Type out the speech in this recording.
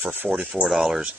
For $44.